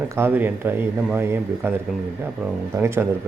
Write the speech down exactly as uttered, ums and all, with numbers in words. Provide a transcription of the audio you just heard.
காவேரி என்ட்ராகி, என்னம்மா ஏன் இப்படி உட்காந்துருக்குன்னு கேட்டு, அப்புறம் உங்கள் தங்கச்சி வந்திருக்கு.